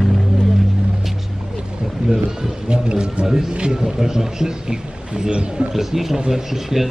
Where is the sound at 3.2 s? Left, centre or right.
Centre.